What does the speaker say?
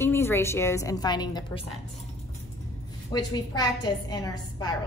These ratios and finding the percent, which we've practiced in our spiral.